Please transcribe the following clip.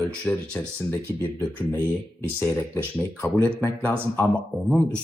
Ölçüler içerisindeki bir dökülmeyi, bir seyrekleşmeyi kabul etmek lazım ama onun